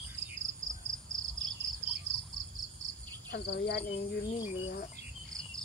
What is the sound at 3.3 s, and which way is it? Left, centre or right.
Speech, left.